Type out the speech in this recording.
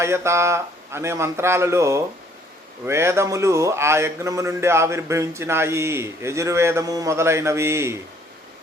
అనే మంత్రాలలో వేదములు ఆ యజ్ఞము నుండి ఆవిర్భవించినాయి, యజుర్వేదము మొదలైనవి.